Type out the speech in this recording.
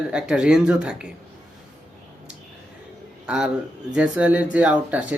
একটা রেঞ্জও থাকে। আর জেসওয়েলের যে আউটটা,